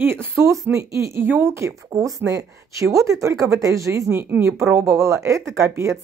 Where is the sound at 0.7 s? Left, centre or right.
Right.